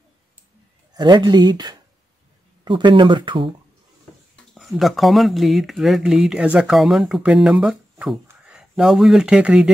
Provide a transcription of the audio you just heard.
Red lead to pin number 2. The common lead, red lead as a common to pin number 2. Now we will take reading.